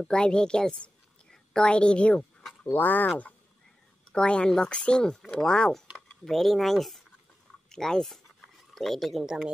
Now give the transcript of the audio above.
Toy vehicles, toy review, wow, toy unboxing, wow, very nice guys. তো এটি কিন্তু আমি।